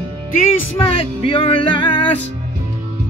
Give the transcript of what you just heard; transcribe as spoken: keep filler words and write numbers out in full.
This might be your last.